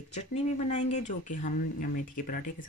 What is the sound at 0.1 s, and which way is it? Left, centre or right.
Speech, centre.